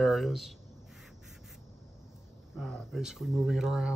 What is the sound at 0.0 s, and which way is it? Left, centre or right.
Speech, centre.